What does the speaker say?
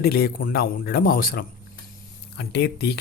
లేకుండా ఉండడం అవసరం. అంటే.